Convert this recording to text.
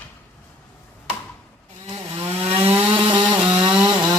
(no speech)